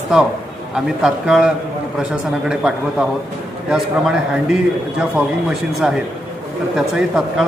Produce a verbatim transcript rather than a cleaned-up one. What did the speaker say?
प्रस्ताव आम्ही तात्काळ प्रशासनाकडे पाठवत आहोत. त्याचप्रमाणे हँडी ज्या फॉगिंग मशीन्स आहेत तर त्याचाही तात्काळ.